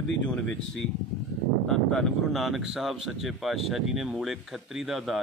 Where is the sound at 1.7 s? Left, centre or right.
Centre.